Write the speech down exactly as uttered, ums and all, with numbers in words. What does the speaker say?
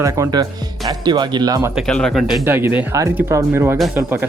Account active ಆಗಿಲ್ಲ ಮತ್ತು ಕೆಲವರ ಅಕೌಂಟ್ ಡೆಡ್ ಆಗಿದೆ. ಆ ರೀತಿ ಪ್ರಾಬ್ಲಮ್ ಇರುವಾಗ ಸ್ವಲ್ಪ ಕಷ್ಟ.